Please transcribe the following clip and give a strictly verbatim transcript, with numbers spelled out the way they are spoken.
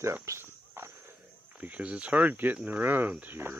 Steps, because it's hard getting around here.